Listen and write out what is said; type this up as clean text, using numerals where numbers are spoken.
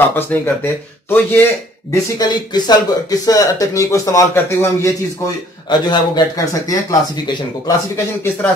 वापस नहीं करते। तो ये बेसिकली किस टेक्निक को इस्तेमाल करते हुए हम ये चीज को जो है वो गेट कर सकते हैं, क्लासिफिकेशन को। क्लासिफिकेशन किस तरह?